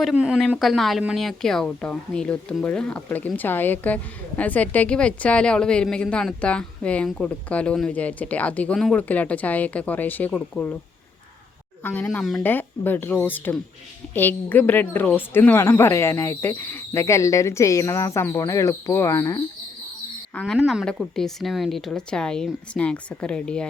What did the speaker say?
ഒരു 3:45 4 മണിയൊക്കെ ആവും കേട്ടോ നീലുത്തുമ്പോൾ. അപ്പോഴേക്കും ചായയൊക്കെ സെറ്റാക്കി വെച്ചാൽ അവൾ വരുമ്പോഴേക്കും തണുത്താ വേഗം കൊടുക്കാമല്ലോ എന്ന് വിചാരിച്ചിട്ട്. അധികമൊന്നും കൊടുക്കില്ല കേട്ടോ, ചായയൊക്കെ കുറേശ്ശേ കൊടുക്കുള്ളൂ. അങ്ങനെ നമ്മുടെ ബ്രെഡ് റോസ്റ്റും egg bread roast എന്ന് വേണം പറയാനായിട്ട്. ഇതൊക്കെ എല്ലാവരും ചെയ്യുന്നതാണ് സംഭവമാണ്, എളുപ്പവുമാണ്. അങ്ങനെ നമ്മുടെ കുട്ടീസിന് വേണ്ടിയിട്ടുള്ള ചായയും സ്നാക്സൊക്കെ റെഡിയായി.